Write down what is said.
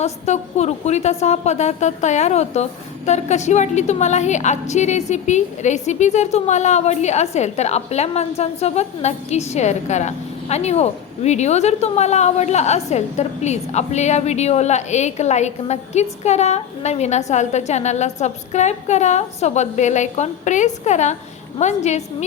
मस्त कुरकुरीत असा हा पदार्थ तयार होतो. तर कशी वाटली तुम्हाला ही आजची रेसिपी? रेसिपी जर तुम्हाला आवडली असेल तर आपल्या माणसांसोबत नक्की शेअर करा. आणि हो, व्हिडिओ जर तुम्हाला आवडला असेल तर प्लीज आपल्या या व्हिडिओला एक लाईक नक्कीच करा. नवीन असाल तर चॅनलला सबस्क्राईब करा, सोबत bell icon press करा, म्हणजेच मी.